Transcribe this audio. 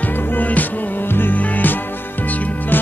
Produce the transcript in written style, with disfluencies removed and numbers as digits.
Ka uai thlone.